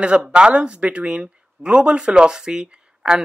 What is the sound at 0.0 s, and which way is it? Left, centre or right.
Speech, right.